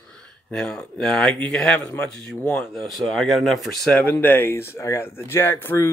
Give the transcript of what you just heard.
Now you can have as much as you want, though. So I got enough for 7 days. I got the jackfruit.